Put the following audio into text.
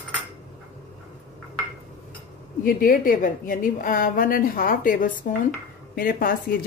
ये 1.5 टेबल यानी 1.5 table spoon मेरे पास ये।